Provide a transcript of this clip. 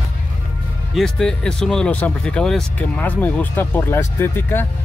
Y este es uno de los amplificadores que más me gusta por la estética.